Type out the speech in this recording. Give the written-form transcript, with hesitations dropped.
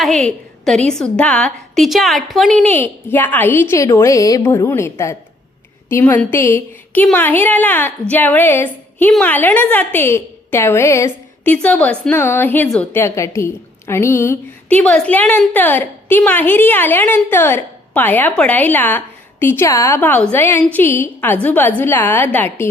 आहे, तरीसुद्धा तिच्या आठवणीने ह्या आईचे डोळे भरून येतात. ती म्हणते की माहेराला ज्यावेळेस ही मालण जाते त्यावेळेस तिचं बसणं हे जोत्याकाठी आणि ती बसल्यानंतर, ती माहेरी आल्यानंतर पाया पडायला तिच्या भावजायांची आजूबाजूला दाटी.